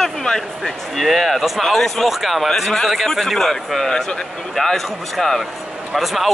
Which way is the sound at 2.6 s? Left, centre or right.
Centre.